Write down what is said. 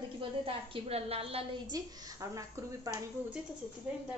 ଦେଖିପାରୁଥିବେ, ତା ଆଖି ପୁରା ଲାଲ ଲାଲ ହେଇଛି ଆଉ ନାକରୁ ବି ପାଣି ବୋହୁଛି। ତ ସେଥିପାଇଁ।